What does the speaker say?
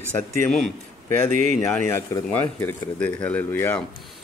சத்தியமும் பேதையை ஞானியாக்குறதுமா இருக்கிறது. ஹல்லேலூயா.